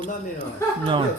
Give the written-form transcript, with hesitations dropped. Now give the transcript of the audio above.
No.